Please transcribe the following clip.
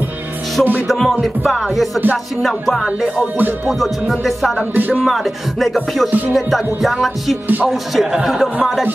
Show me the money fire에서 다시 나와 내 얼굴을 보여주는데 사람들은 말해 내가 피어싱했다고. 양아치. Oh shit, 그런 말하지.